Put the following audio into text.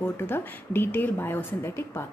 Go to the detailed biosynthetic pathway.